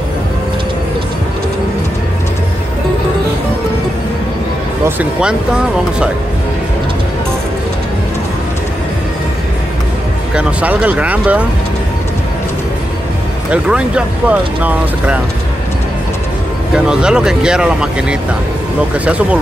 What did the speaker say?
250, vamos a ver. Que nos salga el gran, ¿verdad? El Grand Jackpot, no, no se crean. Que nos dé lo que quiera la maquinita. Lo que sea su voluntad.